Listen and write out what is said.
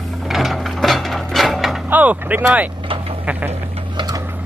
โอ้ เด็กน้อย